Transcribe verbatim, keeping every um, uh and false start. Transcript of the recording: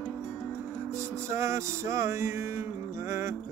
Since I saw you last.